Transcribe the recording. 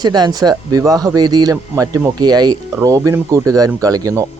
Dance വിവാഹവേദിയിലും മറ്റുമൊക്കെയായി റോബിനും കൂട്ടുകാരും കളിക്കുന്നു.